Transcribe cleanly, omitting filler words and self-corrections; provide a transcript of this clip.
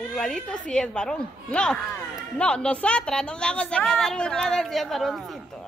Burladito si es varón. No, no, nosotras nos vamos a quedar burladas si es varoncito.